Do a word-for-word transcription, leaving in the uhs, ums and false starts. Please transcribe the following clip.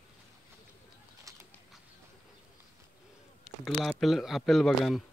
এগুলো apple apple বাগান।